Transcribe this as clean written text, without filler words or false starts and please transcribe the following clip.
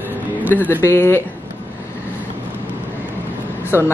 This is the bed. So